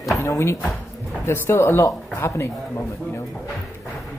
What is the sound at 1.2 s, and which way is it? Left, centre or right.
Speech, left.